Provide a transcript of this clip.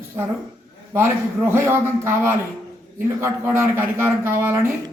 ఇస్తారు. వాళ్ళకి గృహయోగం కావాలి, ఇల్లు కట్టుకోవడానికి అధికారం కావాలని.